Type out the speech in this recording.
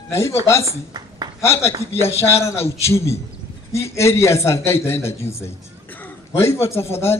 Na hivyo basi hata kibiashara na uchumi hii area ya Salgaa itaenda juu zaidi. Kwa hivyo tafadhali.